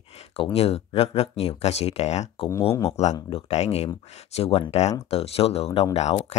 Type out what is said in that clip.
Cũng như rất rất nhiều ca sĩ trẻ cũng muốn một lần được trải nghiệm sự hoành tráng từ số lượng đông đảo.